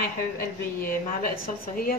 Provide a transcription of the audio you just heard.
يا حبيب قلبي معلقه صلصه هي.